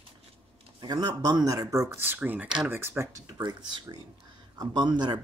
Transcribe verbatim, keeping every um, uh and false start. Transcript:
Like, I'm not bummed that I broke the screen. I kind of expected to break the screen. I'm bummed that I